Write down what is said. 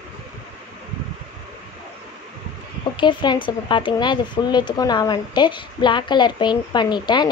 Okay friends, இப்போ பார்த்தீங்கன்னா இது ஃபுல்லுத்துக்கும் நான் வந்துட்டு Black colour paint பண்ணிட்டேன்.